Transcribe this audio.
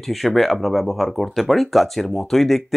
হিসেবে আমরা ব্যবহার করতে পারি, কাচের মতোই দেখতে।